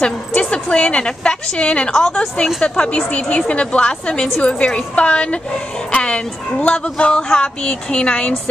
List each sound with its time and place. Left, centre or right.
0.0 s a woman's voice: left